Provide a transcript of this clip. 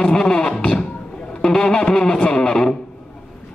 ህዝቡ የሚወድ፣ እንደ እናት የሚመሰል መሪን።